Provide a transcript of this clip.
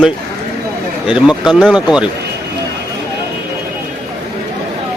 എരുമക്കന്ന് എന്നൊക്കെ പറയും.